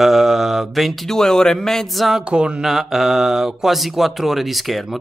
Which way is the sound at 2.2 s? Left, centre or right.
Right.